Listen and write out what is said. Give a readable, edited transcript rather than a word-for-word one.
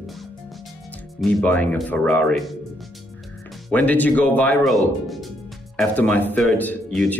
Me buying a Ferrari. When did you go viral? After my third YouTube.